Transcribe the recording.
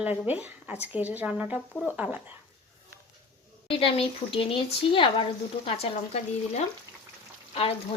লাগবে। আজকের রান্নাটা পুরো আলাদা। এটা আমি ফুটিয়ে নিয়েছি, আবার দুটো কাঁচা লঙ্কা দিয়ে দিলাম আর।